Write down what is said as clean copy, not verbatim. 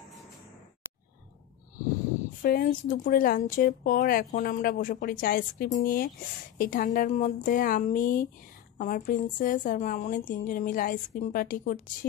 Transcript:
Friends, দুপুরে লাঞ্চের পর এখন আমরা বসে পড়েছি আইসক্রিম নিয়ে। এই ঠান্ডার মধ্যে আমি, আমার প্রিন্সেস আর মামুনি তিনজনে মিলে ice cream party করছি।